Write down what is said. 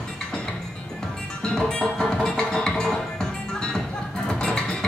(no speech)